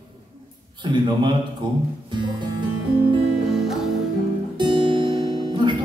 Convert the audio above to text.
Свиноматку.